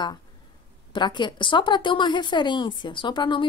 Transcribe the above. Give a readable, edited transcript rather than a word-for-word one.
Só para ter uma referência, só para não me